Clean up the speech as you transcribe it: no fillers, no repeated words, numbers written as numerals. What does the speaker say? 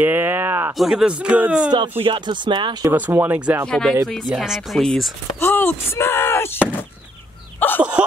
Yeah. Look at this good stuff we got to smash. Give us one example, babe. Can I please? Yes, please. Can I please? Hulk smash!